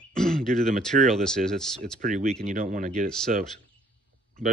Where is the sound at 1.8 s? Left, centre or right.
Right.